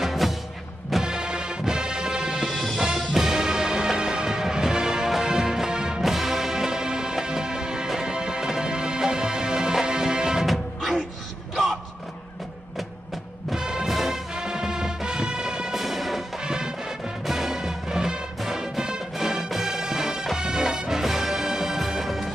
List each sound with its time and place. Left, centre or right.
0.0 s music: centre
1.0 s music: centre
6.0 s music: centre
10.4 s music: centre
13.6 s music: centre
14.3 s music: centre
15.7 s music: centre
16.3 s music: centre